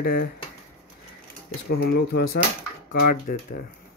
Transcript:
है, इसको हम लोग थोड़ा सा काट देते हैं।